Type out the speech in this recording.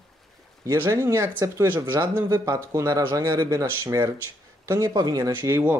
Jeżeli nie akceptujesz w żadnym wypadku narażania ryby na śmierć, to nie powinieneś jej łowić.